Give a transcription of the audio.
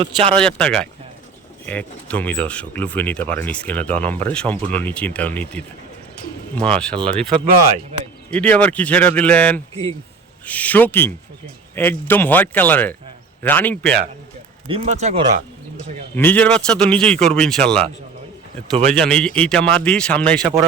4000 টাকায়। একদমই দর্শক লুফে নিতে পারেন স্ক্রিনে দেওয়া নম্বরে, সম্পূর্ণ নিশ্চিন্তা ও নীতিতে। মাশাল্লাহ রিফাত ভাই, এটি আবার কি ছেড়ে দিলেন? শোকিং, একদম হোয়াইট কালারের রানিং পেয়ার, ডিম বাচ্চা করা, নিজের বাচ্চা তো নিজেই করবে ইনশাল্লাহ। তো ভাইজান এইটা মাদি সামনে এসে পড়া।